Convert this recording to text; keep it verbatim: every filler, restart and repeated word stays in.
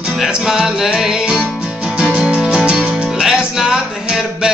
That's my name. Last night they had a